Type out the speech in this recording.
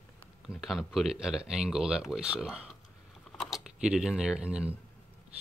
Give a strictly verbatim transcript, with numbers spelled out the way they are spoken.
I'm gonna kind of put it at an angle that way so I can get it in there and then.